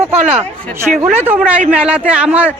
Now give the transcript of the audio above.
কলা, সেগুলো তোমরা এই মেলাতে আমার।